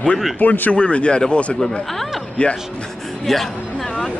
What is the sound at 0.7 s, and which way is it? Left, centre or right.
Speech, left.